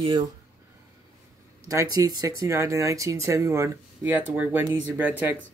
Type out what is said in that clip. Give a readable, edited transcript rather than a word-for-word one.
1969 to 1971, we have the word Wendy's in red text.